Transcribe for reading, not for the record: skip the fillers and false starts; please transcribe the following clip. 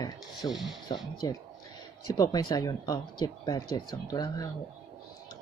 8027 16 เมษายนออก787 2ตัวล่าง56